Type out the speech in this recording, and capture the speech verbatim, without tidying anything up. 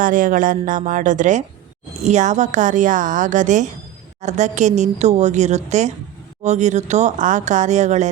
ಕಾರ್ಯಗಳನ್ನು ಮಾಡಿದ್ರೆ ಯಾವ ಕಾರ್ಯ ಆಗದೆ ಅರ್ಧಕ್ಕೆ ನಿಂತು ಹೋಗಿರುತ್ತೆ ಹೋಗಿರುತ್ತೋ ಆ ಕಾರ್ಯಗಳೆಲ್ಲ.